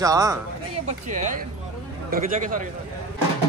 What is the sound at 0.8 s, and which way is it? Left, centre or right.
Speech, right.